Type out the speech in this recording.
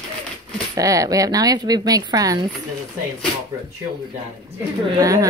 That's it. Now we have to make friends. It doesn't say in small print, chilled or dining.